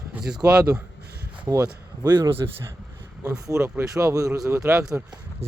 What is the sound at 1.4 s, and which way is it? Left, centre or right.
Speech, right.